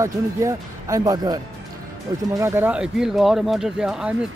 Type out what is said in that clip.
چھُنہٕ کینٛہہ اَمہِ بغٲر۔ أسۍ چھِ منٛگان کران اپیٖل گورمنٹَس یا اَمہِ۔